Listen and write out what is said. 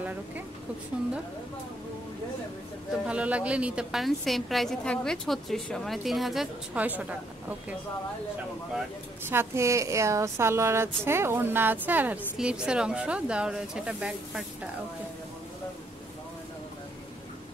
ওকে, খুব সুন্দর। তো ভালো লাগলে নিতে পারেন। সেম প্রাইসই থাকবে 3600, মানে 3600 টাকা। ওকে, সাথে সালোয়ার আছে, ওড়না আছে, আর স্লিভসের অংশ দেওয়া রয়েছে। এটা ব্যাক পার্টটা। ওকে।